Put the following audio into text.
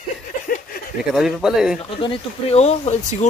May katabi pa pala eh. Nakaganito pre oh. Siguro.